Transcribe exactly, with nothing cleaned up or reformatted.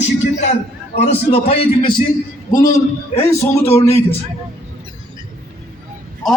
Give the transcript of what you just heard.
Şirketler arasında pay edilmesi bunun en somut örneğidir.